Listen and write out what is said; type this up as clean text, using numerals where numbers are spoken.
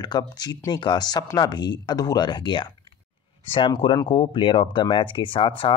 Cup जीतने का सपना भी अधूरा रह गया। सैम कुरन को player of the match के साथ साथ।